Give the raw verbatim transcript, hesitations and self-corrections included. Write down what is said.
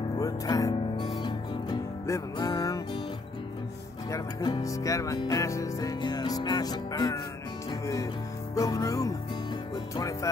Wood type, live and learn. Scatter my, scatter my ashes, then you smash the urn into a broken room with twenty-five.